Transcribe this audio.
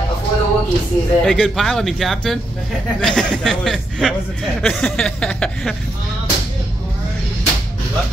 Before the Wookiee sees it. Hey, good piloting, Captain. That was intense.